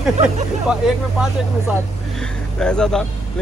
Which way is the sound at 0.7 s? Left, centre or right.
Centre.